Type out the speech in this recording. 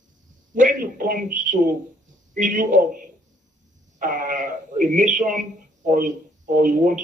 When it comes to issue of a nation or you want